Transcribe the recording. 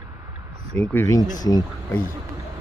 5h25. Aí.